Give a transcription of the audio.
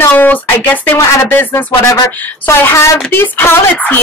Knows. I guess they went out of business, whatever. So I have these palettes here.